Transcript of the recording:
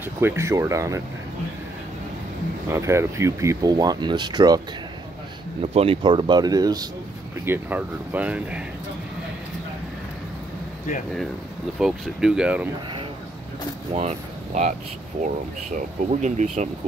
It's a quick short on it. I've had a few people wanting this truck, and the funny part about it is they're getting harder to find. Yeah. And the folks that do got them want lots for them. So, but we're going to do something cool.